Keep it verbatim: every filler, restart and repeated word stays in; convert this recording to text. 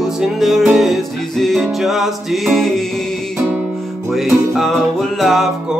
And the rest is it just the way our life goes.